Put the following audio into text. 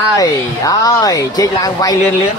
ហើយអើយជែកឡើងវាយលឿនលឿន។